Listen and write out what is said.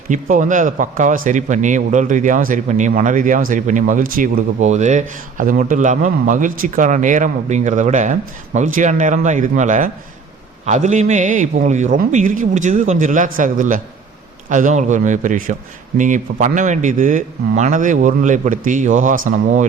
இப்போ வந்து அதை பக்காவாக சரி பண்ணி, உடல் ரீதியாகவும் சரி பண்ணி, மன ரீதியாகவும் சரி பண்ணி மகிழ்ச்சியை கொடுக்க போகுது. அது மட்டும் இல்லாமல் மகிழ்ச்சிக்கான நேரம் அப்படிங்கிறத விட மகிழ்ச்சிக்கான நேரம் தான் இதுக்கு மேலே. அதுலேயுமே இப்போ உங்களுக்கு ரொம்ப இறுக்கி பிடிச்சது கொஞ்சம் ரிலாக்ஸ் ஆகுது இல்லை, அதுதான் உங்களுக்கு ஒரு மிகப்பெரிய விஷயம். நீங்கள் இப்போ பண்ண வேண்டியது மனதை ஒருநிலைப்படுத்தி யோகாசனமோ.